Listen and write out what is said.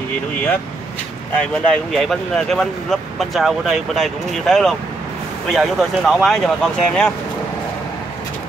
Gì hết. Đây, bên đây cũng vậy, cái bánh lớp bánh sau bên đây cũng như thế luôn. Bây giờ chúng tôi sẽ nổ máy cho bà con xem nhé.